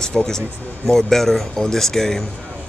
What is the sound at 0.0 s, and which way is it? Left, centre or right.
Speech, centre.